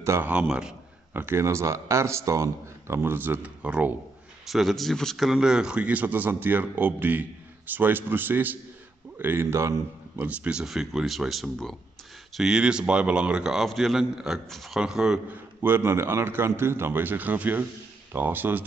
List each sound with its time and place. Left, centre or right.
0.2 s speech: centre
1.1 s speech: right; by 3.9 s centre
4.5 s speech: centre; by 9.8 s right
10.1 s speech: right
10.6 s speech: centre
12.4 s speech: centre
14.8 s speech: centre
15.2 s speech: right